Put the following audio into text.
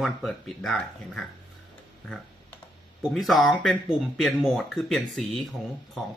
เปิดปิดได้เห็นไหมฮะ นะฮะ ปุ่มที่ 2 เป็นปุ่มเปลี่ยนโหมดคือเปลี่ยนสีของ